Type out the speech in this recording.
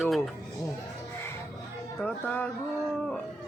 Oh. Tatago.